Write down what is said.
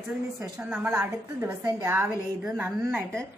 വെച്ചതിന് ശേഷം നമ്മൾ അടുത്ത ദിവസം രാവിലെ ഇത് നന്നായിട്ട്